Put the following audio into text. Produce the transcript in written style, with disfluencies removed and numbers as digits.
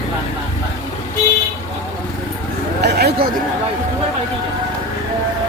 এই।